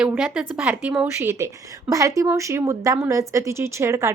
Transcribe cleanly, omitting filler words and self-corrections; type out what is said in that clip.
एवढ्यातच भारती मावशी येते. भारती मावशी मुद्दामूनच तिची छेड काढ.